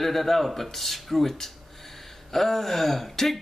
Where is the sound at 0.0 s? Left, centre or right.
Centre.